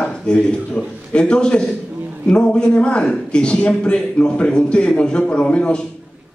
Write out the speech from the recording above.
De esto. Entonces, no viene mal que siempre nos preguntemos, yo por lo menos.